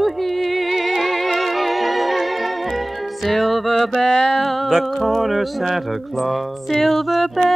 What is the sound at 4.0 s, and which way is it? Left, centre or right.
Music, left.